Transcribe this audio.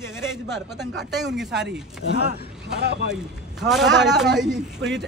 अगर इस बार पतंग काटेंगे उनकी सारी। खारा भाई, खारा भाई, प्रीत।